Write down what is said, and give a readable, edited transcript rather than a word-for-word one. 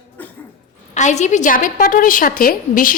IGP Jabed পাটোয়ারীর সাথে বিশেষ।